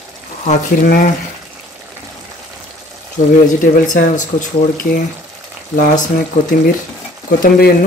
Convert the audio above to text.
आखिर में जो भी वेजिटेबल्स है उसको छोड़ के लास्ट में ಕೊತ್ತಂಬರಿಯನ್ನು.